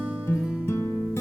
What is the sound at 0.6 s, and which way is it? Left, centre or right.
Music, left.